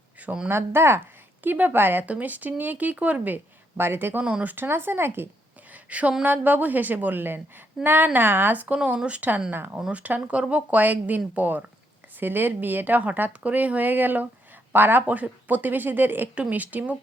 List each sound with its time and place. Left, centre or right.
0.4 s speech: right
1.5 s speech: right
2.0 s speech: right
3.3 s speech: right
4.2 s speech: right
4.4 s speech: right
5.7 s a sound: right
6.2 s speech: right
16.3 s speech: right